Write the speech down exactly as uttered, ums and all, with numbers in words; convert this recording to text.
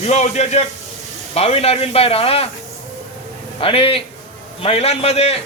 युवा उद्योजक भाविन अरविंदभाई राणा आणि महिलांमध्ये.